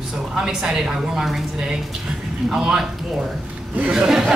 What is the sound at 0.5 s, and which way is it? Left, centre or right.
Speech, centre.